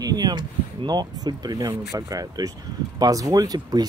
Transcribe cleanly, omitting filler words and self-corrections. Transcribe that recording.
Но суть примерно такая. То есть позвольте.